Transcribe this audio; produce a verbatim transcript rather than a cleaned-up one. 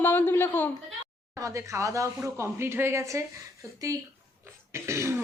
মামন, তুমি লেখো। আমাদের খাওয়া দাওয়া পুরো কমপ্লিট হয়ে গেছে সত্যি।